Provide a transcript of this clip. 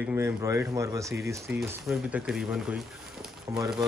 में एम्ब्रॉयड हमारे पास सीरीज़ थी, उसमें भी तकरीबन कोई हमारे पास।